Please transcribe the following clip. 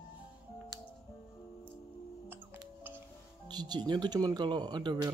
Jijiknya tuh cuman kalau ada.